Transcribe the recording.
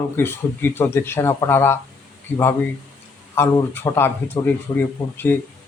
আলোকে সজ্জিত দেখছেন আপনারা কিভাবে আলোর ছটা ভেতরে ছড়িয়ে পড়ছে।